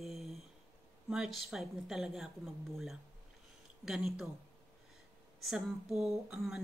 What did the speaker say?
March 5 na talaga ako magbula. Ganito. 10 ang